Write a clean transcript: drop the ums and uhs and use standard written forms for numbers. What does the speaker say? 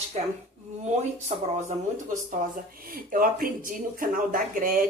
Muito saborosa, muito gostosa. Eu aprendi no canal da Gretchen.